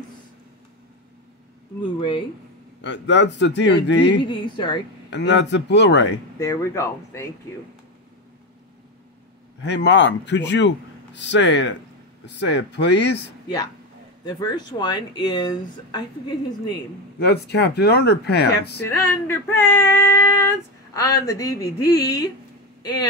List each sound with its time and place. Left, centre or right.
2.0 s speech: left
2.8 s speech: left
4.3 s speech: left
5.1 s speech: left
6.4 s female singing: centre
9.7 s speech: left
14.2 s speech: centre
17.2 s speech: left
18.9 s female singing: centre